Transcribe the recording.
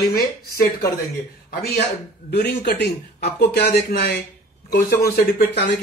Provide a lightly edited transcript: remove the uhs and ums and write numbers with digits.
में सेट कर देंगे। अभी ड्यूरिंग कटिंग आपको क्या देखना है, कौन से कौन से डिफेक्ट आने।